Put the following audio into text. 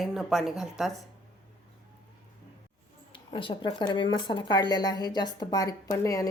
न पाणी घालताच. अशा प्रकारे मी मसाला काढलेला आहे. जास्त बारीक पण नाही आणि.